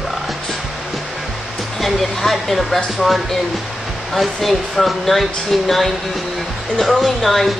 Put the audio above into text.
Garage. And it had been a restaurant in, I think, from 1990, in the early 90s.